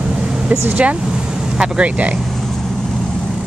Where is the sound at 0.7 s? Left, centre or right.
Right.